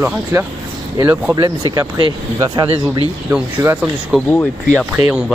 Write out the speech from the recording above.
Le racleur. Et le problème, c'est qu'après, il va faire des oublis. Donc je vais attendre jusqu'au bout et puis après, on va.